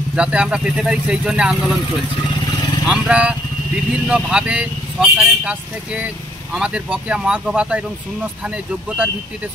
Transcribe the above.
যাতে আমরা পেতে পারি সেই জন্য আন্দোলন চলছে। আমরা বিভিন্নভাবে সরকারের কাছ থেকে আমাদের বকেয়া মহার্ঘ ভাতা এবং শূন্যস্থানে যোগ্যতার ভিত্তিতে।